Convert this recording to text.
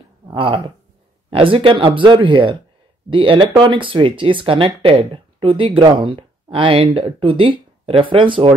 R. As you can observe here, the electronic switch is connected to the ground and to the reference voltage.